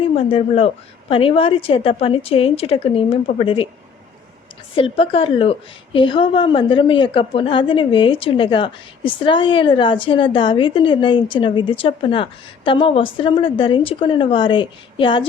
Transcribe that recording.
మందిరంలో పనివారి చేత పని చేయించుటకు నియమింపబడిరి. శిల్పకారులు యెహోవా మందిరము యొక్క పునాదిని వేయుచుండగా ఇశ్రాయేలు రాజైన దావీదు నిర్ణయించిన విధి చొప్పున తమ వస్త్రములు ధరించుకుని వారై.